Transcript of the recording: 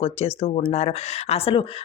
వచ్చేస్తూ ఉన్నారు. అసలు.